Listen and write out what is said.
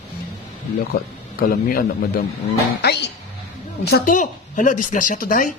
Hala ka, kalami anak, madam. Ay! Unsa to? Hala, disgrasya to, day.